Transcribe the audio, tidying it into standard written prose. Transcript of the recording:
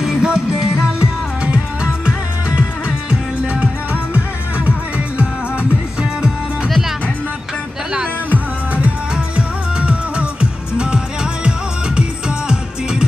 इधर ला, इधर लाल।